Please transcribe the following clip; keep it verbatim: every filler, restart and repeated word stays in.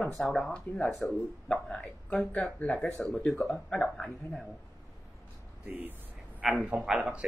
Đằng sau đó chính là sự độc hại, có, cái là cái sự mà tiêu cực đó, nó độc hại như thế nào? Thì anh không phải là bác sĩ.